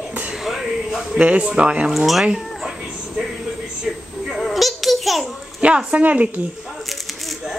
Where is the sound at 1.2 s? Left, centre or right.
Right.